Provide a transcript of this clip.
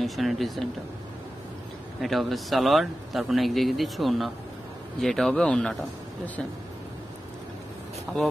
ডিজাইনটা। এটা হবে সালোয়ার, তারপর নেক্সট দেখিয়ে দিচ্ছি ওড়না, যেটা হবে ওড়নাটা, ঠিক আছে। আবার।